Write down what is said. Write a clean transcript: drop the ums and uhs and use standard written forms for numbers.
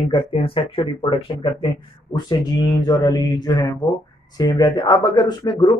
करते हैं, sexual reproduction करते हैं, उससे जीन्स और अलील जो हैं वो सेम रहते हैं। अब अगर उसमें ग्रुप